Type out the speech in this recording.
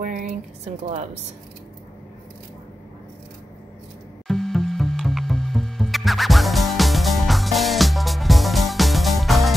Wearing some gloves.